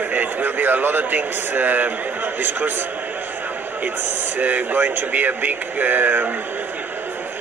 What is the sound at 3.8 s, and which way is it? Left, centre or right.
Speech, right.